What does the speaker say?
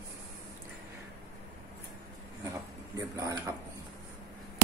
นะครับเรียบร้อยแล้วครับผม